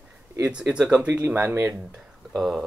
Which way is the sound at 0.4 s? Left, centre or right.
Centre.